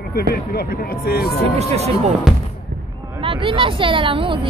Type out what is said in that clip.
Sempre stesse botte. Ma prima c'era la musica.